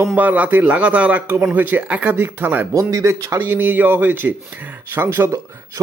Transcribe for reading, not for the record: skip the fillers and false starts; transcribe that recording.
সোমবার রাতে লাগাতার আক্রমণ হয়েছে একাধিক থানায়, বন্দীদের ছাড়িয়ে নিয়ে যাওয়া হয়েছে। সাংসদ।